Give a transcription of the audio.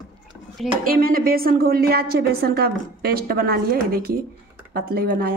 तो ये मैंने बेसन घोल लिया, अच्छे बेसन का पेस्ट बना लिया। ये देखिए पतले ही बनाया।